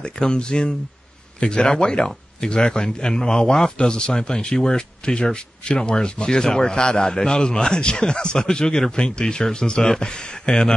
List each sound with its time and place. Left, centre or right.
0.0 s speech: left